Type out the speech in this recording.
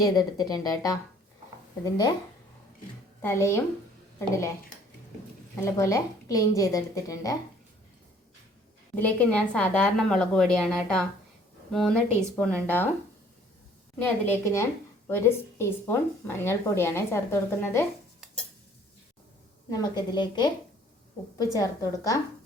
ചെയ്തെടുത്തിട്ടുണ്ട് കേട്ടോ. ഇതിന്റെ തലയും കണ്ടില്ലേ, നല്ലപോലെ ക്ലീൻ ചെയ്തെടുത്തിട്ടുണ്ട്. ഇതിലേക്ക് ഞാൻ സാധാരണ മുളക് പൊടിയാണ് കേട്ടോ, 3 ടീസ്പൂൺ ഉണ്ടാവും. ഇനി അതിലേക്ക് ഞാൻ 1 ടീസ്പൂൺ മഞ്ഞൾപ്പൊടിയാണ് ചേർത്ത് കൊടുക്കുന്നത്. നമുക്കിതിലേക്ക് ഉപ്പ് ചേർത്ത് കൊടുക്കാം.